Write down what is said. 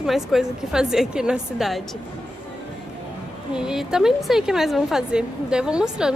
Mais coisa que fazer aqui na cidade. E também não sei o que mais vão fazer. Daí eu vou mostrando.